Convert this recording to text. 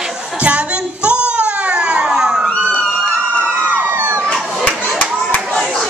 Cabin 4.